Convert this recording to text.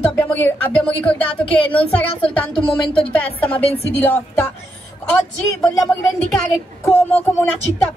Abbiamo ricordato che non sarà soltanto un momento di festa, ma bensì di lotta. Oggi vogliamo rivendicare Como come una città.